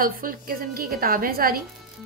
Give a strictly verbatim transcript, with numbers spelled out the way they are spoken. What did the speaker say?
Helpful किस्म की किताबें सारी।